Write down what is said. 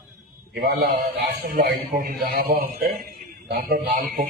ఇవాళ రాష్ట్రంలో 5 కోట్ల జనాభా ఉంటే దాంట్లో 4 కోట్ల.